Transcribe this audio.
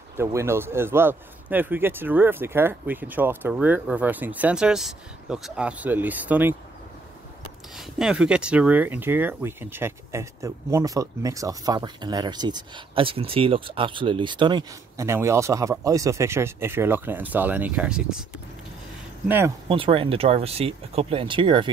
the windows as well. Now if we get to the rear of the car, we can show off the rear reversing sensors. Looks absolutely stunning. Now if we get to the rear interior, we can check out the wonderful mix of fabric and leather seats. As you can see, looks absolutely stunning. And then we also have our ISO fixtures if you're looking to install any car seats. Now once we're in the driver's seat, a couple of interior